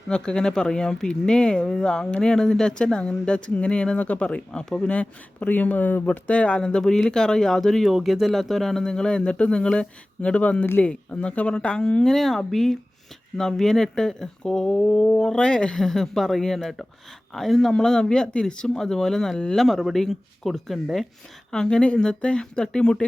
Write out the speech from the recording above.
എന്നൊക്കെ ഇങ്ങനെ പറയും. പിന്നെ അങ്ങനെയാണ് നിന്റെ അച്ഛൻ, നിന്റെ അച്ഛൻ ഇങ്ങനെയാണെന്നൊക്കെ പറയും. അപ്പോൾ പിന്നെ പറയും, ഇവിടുത്തെ അനന്തപുരിയിൽ കയറാൻ യാതൊരു യോഗ്യത ഇല്ലാത്തവരാണ് നിങ്ങൾ, എന്നിട്ടും നിങ്ങൾ ഇങ്ങോട്ട് വന്നില്ലേ എന്നൊക്കെ പറഞ്ഞിട്ട് അങ്ങനെ അഭി നവ്യനിട്ട് കുറേ പറയുകയാണ് കേട്ടോ. അതിന് നമ്മളെ നവ്യ തിരിച്ചും അതുപോലെ നല്ല മറുപടിയും കൊടുക്കണ്ടേ. അങ്ങനെ ഇന്നത്തെ തട്ടിമുട്ടി.